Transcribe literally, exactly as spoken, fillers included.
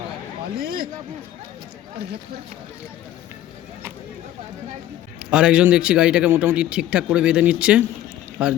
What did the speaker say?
আর একজন দেখছি গাড়িটাকে মোটামুটি ঠিকঠাক করে বেঁধে নিচ্ছে। আর।